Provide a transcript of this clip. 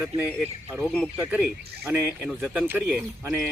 ભારતને એક રોગમુક્ત કરી અને એનું જતન કરીએ અને.